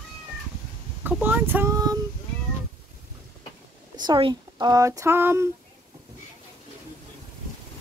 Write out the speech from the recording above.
Come on, Tom. Sorry, Tom.